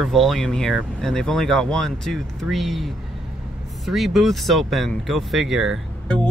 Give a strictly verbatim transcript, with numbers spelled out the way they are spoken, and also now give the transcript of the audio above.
Volume here, and they've only got one, two, three, three booths open. Go figure.